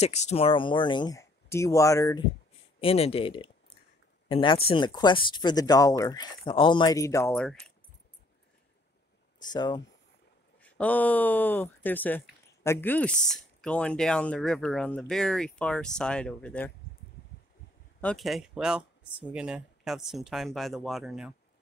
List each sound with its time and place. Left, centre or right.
0.0 s speech: left
2.8 s speech: left; by 7.7 s centre
9.4 s speech: centre
10.6 s speech: centre
18.0 s speech: centre